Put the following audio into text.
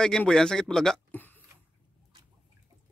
Kay ginbuy-an sang Eat Bulaga.